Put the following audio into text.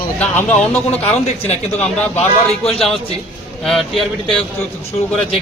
না, আমরা অন্য কোনো কারণ দেখছি না, কিন্তু আমরা বারবার রিকোয়েস্ট জানাচ্ছি টিআরবিটি থেকে শুরু করে যে।